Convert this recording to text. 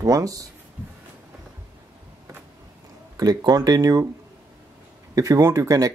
Once. Click continue. If you want, you can